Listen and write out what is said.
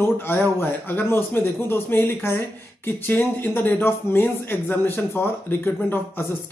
Note आया हुआ है, अगर मैं उसमें देखूं तो उसमें ये लिखा है कि change in the date of mains examination for recruitment of assistant।